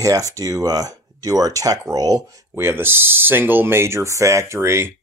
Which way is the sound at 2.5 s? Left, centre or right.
Right.